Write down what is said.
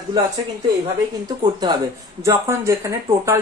গুলো আছে কিন্তু এইভাবেই কিন্তু করতে হবে। যখন যেখানে টোটাল।